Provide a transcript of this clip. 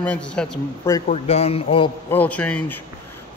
Has had some brake work done, oil change.